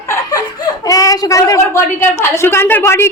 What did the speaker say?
সুকান্তর ওর বডিটা ভালো। সুকান্তর বডি।